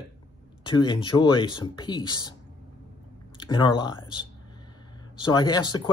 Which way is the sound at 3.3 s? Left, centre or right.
Centre.